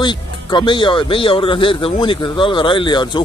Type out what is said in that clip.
Kõik, ka meie organiseeritav Uunikute talveralli on.